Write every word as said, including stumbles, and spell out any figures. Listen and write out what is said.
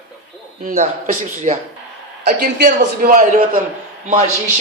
Да, спасибо, судья. Акинфенва забивает в этом матче еще.